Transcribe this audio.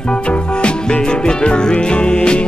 Baby, bring.